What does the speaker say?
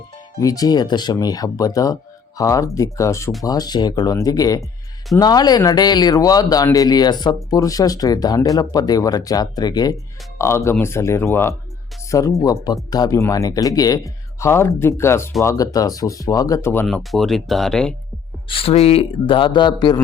ವಿಜಯದಶಮಿ ಹಬ್ಬದ ಹಾರ್ದಿಕ ಶುಭಾಶಯಗಳೊಂದಿಗೆ ನಾಳೆ ನಡೆಯಲಿರುವ ದಾಂಡೇಲಿಯ ಸತ್ಪುರುಷ ಶ್ರೀ ದಾಂಡೇಲಪ್ಪ ದೇವರ ಜಾತ್ರೆಗೆ ಆಗಮಿಸಲಿರುವ ಸರ್ವ ಭಕ್ತಾಭಿಮಾನಿಗಳಿಗೆ ಹಾರ್ದಿಕ ಸ್ವಾಗತ ಸುಸ್ವಾಗತವನ್ನು ಕೋರಿದ್ದಾರೆ. ಶ್ರೀ ದಾದಾಪೀರ್.